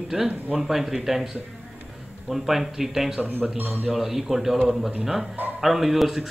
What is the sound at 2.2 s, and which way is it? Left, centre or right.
Speech, centre.